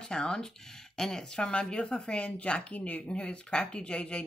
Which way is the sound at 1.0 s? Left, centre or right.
Centre.